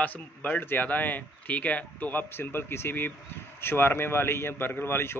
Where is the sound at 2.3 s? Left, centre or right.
Left.